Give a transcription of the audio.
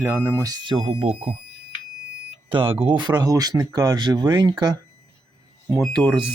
Глянемо з цього боку. Так, гофра глушника живенька. Мотор.